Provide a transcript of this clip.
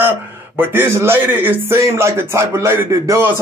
But this lady, it seemed like the type of lady that does.